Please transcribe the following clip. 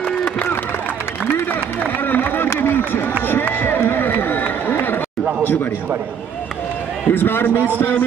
Leader और लवण के बीच 6 जुगाड़िया। इस बार मिस टाइम।